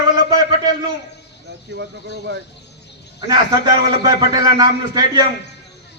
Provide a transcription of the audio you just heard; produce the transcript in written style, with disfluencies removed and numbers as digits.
વલ્લભભાઈ પટેલનું અને આ સરદાર વલ્લભભાઈ પટેલના નામનું સ્ટેડિયમ.